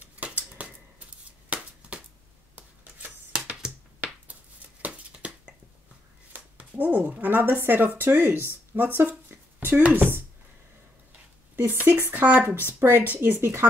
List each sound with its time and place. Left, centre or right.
0.0 s a sound: right
6.3 s speech: right
11.5 s speech: right